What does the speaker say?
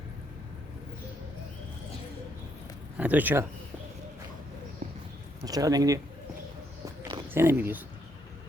Hadi hoşça kal. Hoşça kal, ben gidiyorum. Sen de mi gidiyorsun?